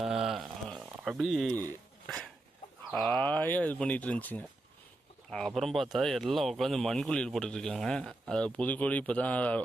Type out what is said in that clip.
அப்படி ஹாயாக இது பண்ணிகிட்டு இருந்துச்சுங்க. அப்புறம் பார்த்தா எல்லாம் உட்காந்து மண்குழியில் போட்டுட்ருக்காங்க. அது புதுக்கோழி இப்போ தான்.